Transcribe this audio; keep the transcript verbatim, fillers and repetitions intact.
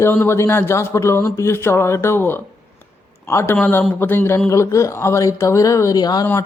இதில் வந்து பார்த்தீங்கன்னா ஜோஸ் பட்லர் வந்து பியூஷ் சாவ்லா கிட்ட ஆட்டம் இழந்தார் முப்பத்தைந்து ரன்களுக்கு. அவரை தவிர வேறு யாரும்.